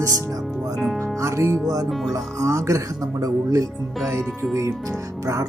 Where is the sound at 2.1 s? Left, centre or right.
Right.